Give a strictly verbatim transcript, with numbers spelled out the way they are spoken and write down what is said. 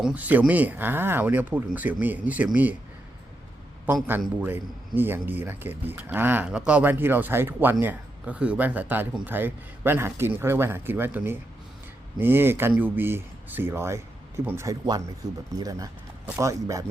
ของเสี่ยวมี่อ่าวันนี้พูดถึงเสี่ยวมี่นี่เสี่ยวมี่ ป้องกัน blue lens นี่อย่างดีนะเกรดดีอ่าแล้วก็แว่นที่เราใช้ทุกวันเนี่ย ก็คือแว่นสายตาที่ผมใช้แว่นหากินเขาเรียกแว่นหากินแว่นตัวนี้ นี่กัน UV สี่ร้อย ที่ผมใช้ทุกวันเลยคือแบบนี้แหละนะ แล้วก็อีกแบบ